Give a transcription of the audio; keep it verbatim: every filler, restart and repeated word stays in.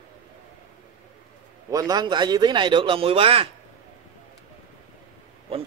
Hoành thân tại vị trí này được là mười ba. Hoành.